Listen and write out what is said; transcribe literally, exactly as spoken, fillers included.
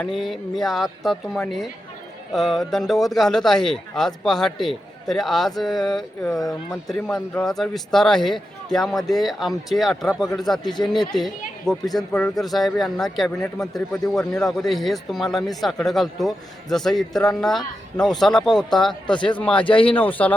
आणि मी आत्ता तुम्हाला अ, दंडवत घालत आहे. आज पहाटे तरी आज अ, मंत्रिमंडळाचा विस्तार आहे, त्यामध्ये आमचे अठरा पगड जातीचे नेते गोपीचंद पडळकर साहेब यांना कॅबिनेट मंत्रिपदी वर्णी लागू दे, हेच तुम्हाला मी साकडं घालतो. जसं इतरांना नवसाला पावता, तसेच माझ्याही नवसाला.